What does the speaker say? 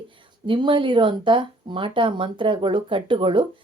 ನಿಮ್ಮಲ್ಲಿರುವಂಥ ಮಾಟ ಮಂತ್ರಗಳು, ಕಟ್ಟುಗಳು.